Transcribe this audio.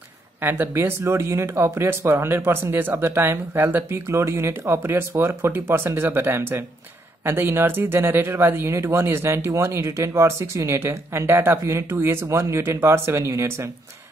And the base load unit operates for 100% of the time, while the peak load unit operates for 40% of the time. And the energy generated by the unit 1 is 91 into 10 power 6 unit, and that of unit 2 is 1 into 10 power 7 units.